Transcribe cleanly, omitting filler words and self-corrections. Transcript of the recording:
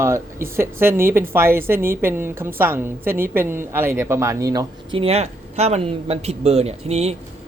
เส้นนี้เป็นไฟ เส้นนี้เป็นคำสั่ง เส้นนี้เป็นอะไรเนี่ยประมาณนี้เนาะทีเนี้ยถ้ามันผิดเบอร์เนี่ยทีนี้